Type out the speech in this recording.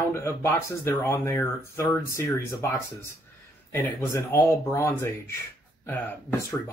Of boxes. They're on their third series of boxes, and it was an all Bronze Age mystery box.